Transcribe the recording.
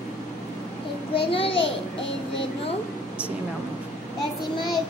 El cuerno de el Sí, mi amor. La cima del